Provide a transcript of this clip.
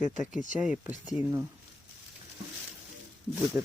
Такий чай і постійно буде.